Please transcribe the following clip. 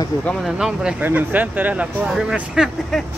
Equivocamos el nombre. Premium Center es la cosa. Premium Center.